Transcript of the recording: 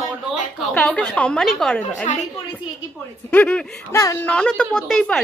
কাউকে সম্মানই করে না। শাড়ি পরেছি, একই পরেছি। না, ননদ তো পরতেই পারে।